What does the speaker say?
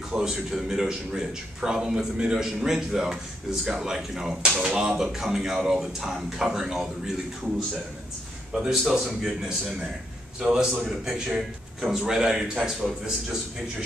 Closer to the MidOcean Ridge. Problem with the MidOcean Ridge, though, is it's got, like, you know, the lava coming out all the time, covering all the really cool sediments. But there's still some goodness in there. So let's look at a picture. Comes right out of your textbook. This is just a picture.